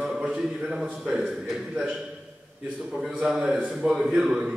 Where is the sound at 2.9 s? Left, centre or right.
Centre.